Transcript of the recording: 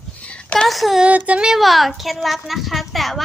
ก็คือจะไม่บอกเคล็ดลับนะคะ แต่ว่า